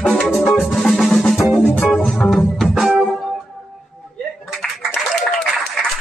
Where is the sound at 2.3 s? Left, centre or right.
Centre.